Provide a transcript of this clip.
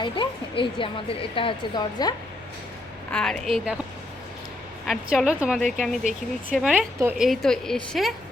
সাইডে এই যে আমাদের এটা হচ্ছে দরজা। আর এই দেখো, আর চলো তোমাদেরকে আমি দেখিয়ে দিচ্ছি এবারে। তো এই তো এসে।